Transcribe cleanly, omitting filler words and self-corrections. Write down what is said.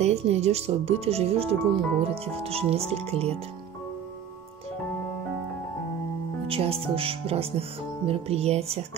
Самостоятельно ведешь свой быт и живешь в другом городе вот уже несколько лет. Участвуешь в разных мероприятиях.